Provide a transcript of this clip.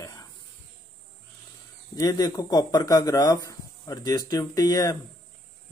ये देखो कॉपर का ग्राफ, रजिस्टिविटी है।